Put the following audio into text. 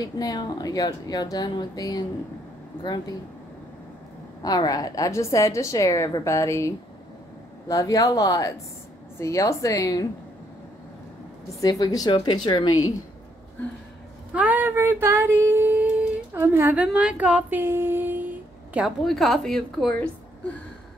Now? Y'all done with being grumpy? All right, I just had to share, everybody. Love y'all lots. See y'all soon. Just see if we can show a picture of me. Hi, everybody. I'm having my coffee. Cowboy coffee, of course.